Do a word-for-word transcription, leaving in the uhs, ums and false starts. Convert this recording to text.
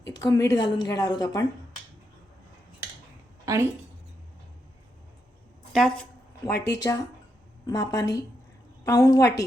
इतकं मीठ घालून घेणार आहोत आपण. आणि त्याच वाटीच्या मापाने पाऊण वाटी.